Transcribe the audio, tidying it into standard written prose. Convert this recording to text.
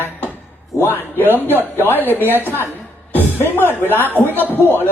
หวานเยิ้มหยดย้อยเลยเมียฉัน ไม่เหมือนเวลาคุยกับผัวเลย